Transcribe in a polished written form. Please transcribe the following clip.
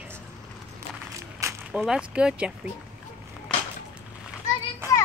Well, that's good, Jeffrey.